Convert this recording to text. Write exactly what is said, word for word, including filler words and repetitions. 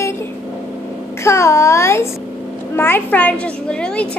Cause my friend just literally